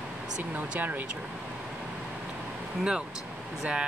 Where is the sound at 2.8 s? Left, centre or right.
Centre.